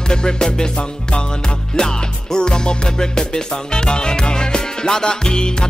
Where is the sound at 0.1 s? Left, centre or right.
Left.